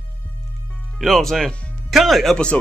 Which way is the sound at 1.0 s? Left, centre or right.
Centre.